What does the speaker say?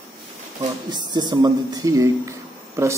और इससे संबंधित ही एक प्रश्न।